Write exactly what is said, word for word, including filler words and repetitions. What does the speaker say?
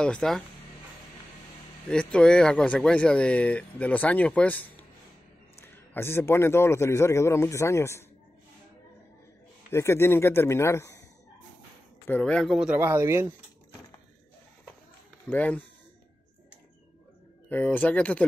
Está. Esto es a consecuencia de, de los años, pues. Así se ponen todos los televisores que duran muchos años. Es que tienen que terminar. Pero vean cómo trabaja de bien. Vean. Eh, o sea que estos